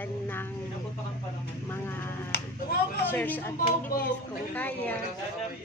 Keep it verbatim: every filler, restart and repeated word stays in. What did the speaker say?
Ng mga church activities kung kaya.